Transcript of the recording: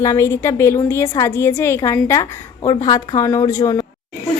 এই দিকটা বেলুন দিয়ে সাজিয়েছে এখানটা ওর ভাত খাওয়ানোর জন্য।